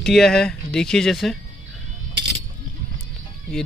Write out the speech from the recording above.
है, देखिए जैसे ये।